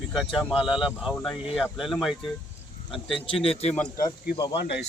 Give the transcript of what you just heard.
पिकाच्या मालाला भाव नाही हे आपल्याला माहिती आहे आणि त्यांचे नेते म्हणतात की बाबा.